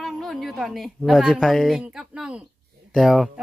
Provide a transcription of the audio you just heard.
กำลังรุ่นอยู่ตอนนี้ ว่าสิไผ ระหว่างน้องนิงกับน้อง แตว